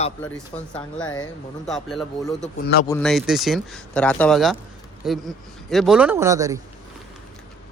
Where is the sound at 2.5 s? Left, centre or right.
Left.